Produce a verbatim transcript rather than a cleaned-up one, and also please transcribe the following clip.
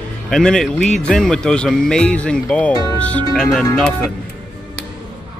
And then it leads in with those amazing balls and then nothing.